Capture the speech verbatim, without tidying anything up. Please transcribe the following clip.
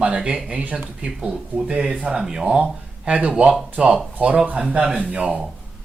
만약에 ancient people, 고대 사람이요, had walked up, 걸어간다면요.